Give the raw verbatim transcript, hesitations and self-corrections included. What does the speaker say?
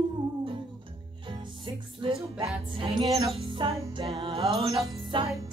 Six little bats hanging upside down, upside.